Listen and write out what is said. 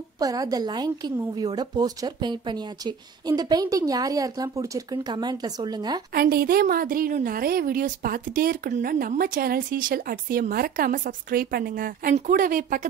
சூப்பராக த line king மூவியோட poster paint பண்ணியாச்சு. இந்த பெயிண்டிங் யார் யாருக்கெல்லாம் பிடிச்சிருக்குன்னு கமெண்ட்ல சொல்லுங்க. அண்ட் இதே மாதிரி இன்னும் நிறைய வீடியோஸ் பார்த்துட்டே இருக்கணும்னா நம்ம சேனல் சீஷல் ஆர்ட்ஸையை மறக்காம சப்ஸ்கிரைப் பண்ணுங்க. அண்ட் கூடவே பக்கத்துல